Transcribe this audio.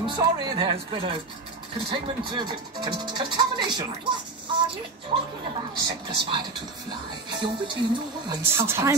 I'm sorry, there's been a containment, contamination. What are you talking about? Said the spider to the fly. You're witty and you're wise. How Time.